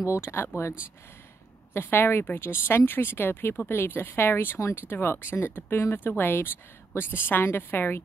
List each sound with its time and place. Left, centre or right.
0.0 s speech: left
1.7 s a woman's voice: left